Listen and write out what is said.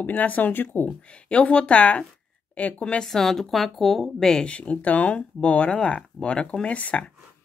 Combinação de cor. Eu vou tá começando com a cor bege. Então, bora lá, bora começar.